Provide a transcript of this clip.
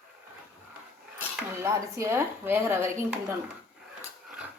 நல்லா அரிசியை வேகிற வரைக்கும் கிண்டணும்.